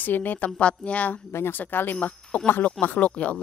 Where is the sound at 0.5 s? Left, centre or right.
Left.